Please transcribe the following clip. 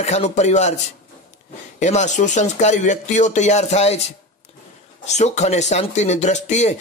પરિવાર છે. એમાં સુસંસ્કારી વ્યક્તિઓ તૈયાર થાય છે. સુખ અને શાંતિની દ્રષ્ટિએ.